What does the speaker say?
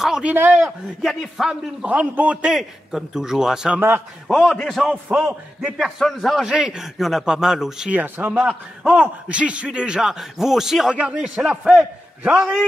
Extraordinaire. Il y a des femmes d'une grande beauté, comme toujours à Saint-Marc. Oh, des enfants, des personnes âgées. Il y en a pas mal aussi à Saint-Marc. Oh, j'y suis déjà. Vous aussi, regardez, c'est la fête. J'arrive.